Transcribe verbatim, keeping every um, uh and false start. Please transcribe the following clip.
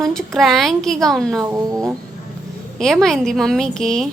నుంచి క్రాంకీగా ఉన్నావు, ఏమైంది మమ్మీకి?